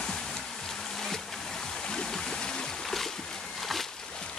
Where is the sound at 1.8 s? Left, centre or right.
Centre.